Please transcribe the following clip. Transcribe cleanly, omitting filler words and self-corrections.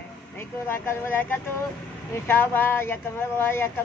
Assalamualaikum warahmatullahi wabarakatuh. Insya Allah, ya kamar ya.